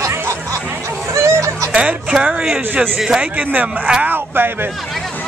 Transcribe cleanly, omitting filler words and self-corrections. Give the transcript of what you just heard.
Ed Currie is just taking them out, baby.